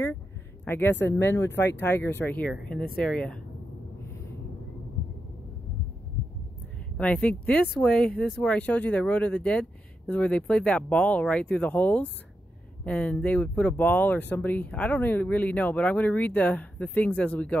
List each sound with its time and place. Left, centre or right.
0.7 s speech: left
2.7 s speech: centre
7.0 s speech: centre
8.4 s speech: centre